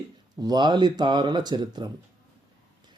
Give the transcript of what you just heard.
వాలితారణ చరిత్రము.